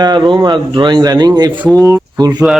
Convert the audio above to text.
Room আর drawing running. এই ফুল ফুল flat.